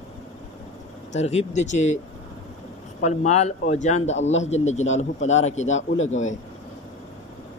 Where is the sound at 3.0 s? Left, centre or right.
Left.